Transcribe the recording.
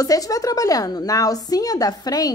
Você estiver trabalhando na alcinha da frente,